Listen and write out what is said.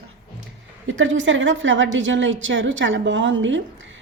ఇక్కడ చూసారు కదా, ఫ్లవర్ డిజైన్లో ఇచ్చారు, చాలా బాగుంది.